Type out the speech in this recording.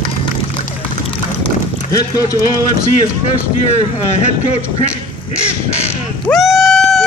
Head coach of OLMC is first year head coach Craig Eaton. Woo!